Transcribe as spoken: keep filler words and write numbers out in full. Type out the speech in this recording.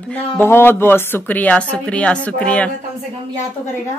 बहुत बहुत शुक्रिया शुक्रिया शुक्रिया। कम से कम याद तो करेगा।